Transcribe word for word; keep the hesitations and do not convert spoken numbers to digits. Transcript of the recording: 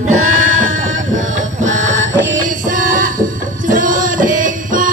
Ngepak jroning.